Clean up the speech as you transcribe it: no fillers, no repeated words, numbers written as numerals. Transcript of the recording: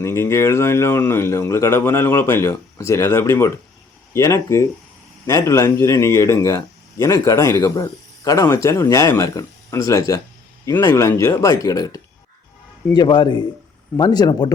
நீங்கள் இங்கே எழுதும் இல்லை, ஒன்றும் இல்லை. உங்களுக்கு கடை போனாலும் குழப்பம் இல்லையோ? சரி, அதை அப்படியும் போட்டு எனக்கு நேற்றுள்ள 5 ரூபாய் நீங்கள் எடுங்க. எனக்கு கடன் இருக்கக்கூடாது. கடன் வச்சாலும் ஒரு நியாயமாக இருக்கணும். மனசிலாச்சா? இன்னும் இவ்வளோ 5 ரூபா பாக்கி கிடக்கட்டு. இங்கே பாரு, மனுஷனை போட்டு.